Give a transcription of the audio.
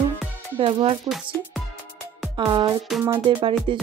ব্যবহার করছি। আর তোমাদের বাড়িতে।